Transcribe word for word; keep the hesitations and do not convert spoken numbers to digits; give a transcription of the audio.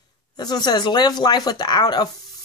This one says, live life without a